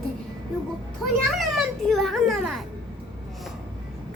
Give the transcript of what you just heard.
요거 선이 하나만 필요해, 하나만.